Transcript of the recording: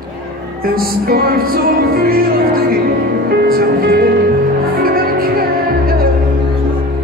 Es läuft so viel auf dieser Welt verkehrt.